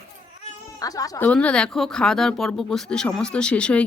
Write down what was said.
তো বন্ধুরা দেখো, খাওয়া দাওয়ার পর্ব প্রস্তুতি সমস্ত শেষ হয়ে।